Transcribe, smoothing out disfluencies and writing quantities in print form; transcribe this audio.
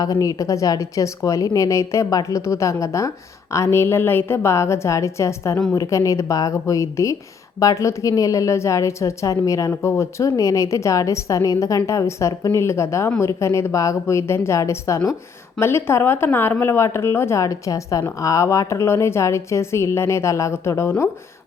నీట్గా జాడిచ్చేసుకోవాలి. నేనైతే బట్టలు ఉతుకుతాం కదా, ఆ నీళ్ళల్లో అయితే బాగా జాడిచ్చేస్తాను, మురికి అనేది బాగా పోయిద్ది. బట్టలు ఉతికి నీళ్ళల్లో జాడించవచ్చా అని మీరు అనుకోవచ్చు. నేనైతే జాడిస్తాను, ఎందుకంటే అవి సరుపు నీళ్ళు కదా, మురికి అనేది బాగా పోయిద్దని జాడిస్తాను. మళ్ళీ తర్వాత నార్మల్ వాటర్లో జాడిచ్చేస్తాను. ఆ వాటర్లోనే జాడిచ్చేసి ఇల్లు అనేది అలాగ తుడవను.